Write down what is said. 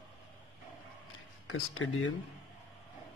Custodial.